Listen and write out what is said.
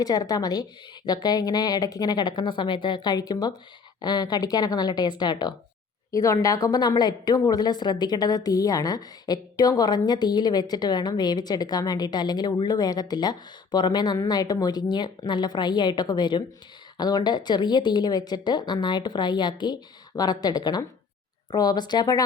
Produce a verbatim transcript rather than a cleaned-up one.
ചേർത്താൽ മതി. ഇതൊക്കെ ഇങ്ങനെ ഇടയ്ക്ക് ഇങ്ങനെ കിടക്കുന്ന സമയത്ത് കഴിക്കുമ്പം കടിക്കാനൊക്കെ നല്ല ടേസ്റ്റാണ് കേട്ടോ. ഇതുണ്ടാക്കുമ്പോൾ നമ്മൾ ഏറ്റവും കൂടുതൽ ശ്രദ്ധിക്കേണ്ടത് തീയാണ്. ഏറ്റവും കുറഞ്ഞ തീയിൽ വെച്ചിട്ട് വേണം വേവിച്ചെടുക്കാൻ വേണ്ടിയിട്ട്, അല്ലെങ്കിൽ ഉള്ളു വേഗത്തില്ല, പുറമേ നന്നായിട്ട് മൊരിഞ്ഞ് നല്ല ഫ്രൈ ആയിട്ടൊക്കെ വരും. അതുകൊണ്ട് ചെറിയ തീയിൽ വെച്ചിട്ട് നന്നായിട്ട് ഫ്രൈ ആക്കി വറുത്തെടുക്കണം. റോബസ്റ്റ പഴം.